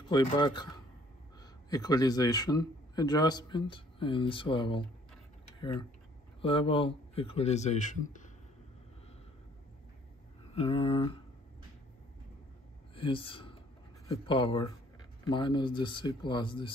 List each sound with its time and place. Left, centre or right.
0.1 s a man's voice: centre
10.5 s speech: centre
12.9 s a man's voice: centre